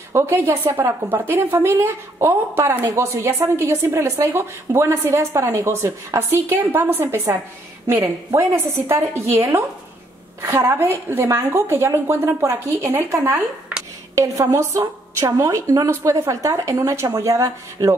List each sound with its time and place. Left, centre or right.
0.1 s a woman's voice: right
2.8 s a woman's voice: right
3.2 s a woman's voice: right
13.1 s a woman's voice: right